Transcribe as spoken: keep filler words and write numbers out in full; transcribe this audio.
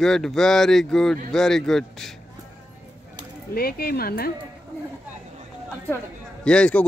Good, very good, very good. लेके ही माना। ये इसको।